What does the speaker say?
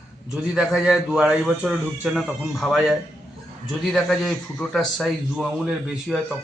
যদি দেখা যায় 2-2.5 বছরে ঢুকছে না, তখন ভাবা যায়। যদি দেখা যায় ফুটোটার সাইজ 2 আঙুলের বেশি হয়, তখন।